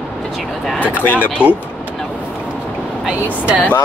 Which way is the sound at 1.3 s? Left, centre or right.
Centre.